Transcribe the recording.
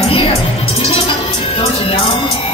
Here. Don't you know?